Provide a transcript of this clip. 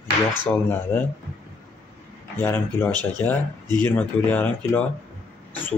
Yog' solinadi. Yarim kilo shakar, 24,5 kilo suv.